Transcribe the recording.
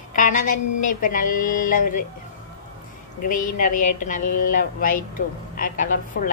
കാണാൻ തന്നെ ഇപ്പം നല്ല ഒരു ഗ്രീനറി ആയിട്ട് നല്ല വൈറ്റും ആ കളർഫുൾ.